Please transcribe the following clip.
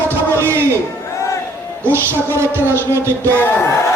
কথা বলি, গুসা করে একটা রাজনৈতিক দল।